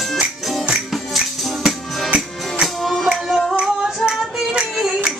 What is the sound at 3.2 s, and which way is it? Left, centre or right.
Music, centre.